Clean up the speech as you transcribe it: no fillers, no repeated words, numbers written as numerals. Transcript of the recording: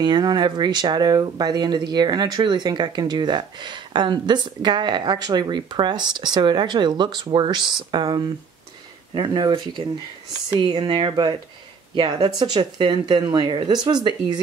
Pan on every shadow by the end of the year, and I truly think I can do that. This guy I actually repressed, so it actually looks worse. I don't know if you can see in there, but yeah, that's such a thin, thin layer. This was the easy.